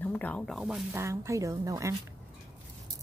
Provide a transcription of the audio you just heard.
Không trổ, trổ bên ta không thấy đường đâu ăn.